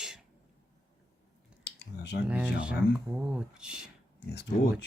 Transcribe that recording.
Leżak widziałem. Leżak Łódź. Jest Łódź.